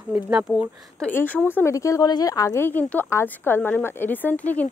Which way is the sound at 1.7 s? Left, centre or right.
Left.